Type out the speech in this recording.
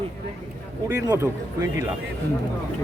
20-র মতো, 20 লাখ।